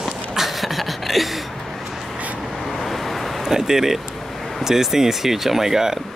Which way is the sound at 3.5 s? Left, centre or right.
Centre.